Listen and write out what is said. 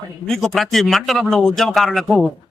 మీకు ప్రతి మండలంలో ఉద్యమకారులకు.